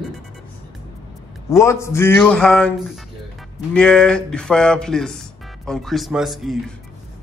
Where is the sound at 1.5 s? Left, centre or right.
Centre.